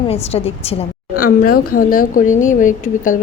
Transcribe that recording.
ম্যাচটা দেখছিলাম। আমরাও খাওয়া দাওয়া করে নিই, এবার একটু বিকাল।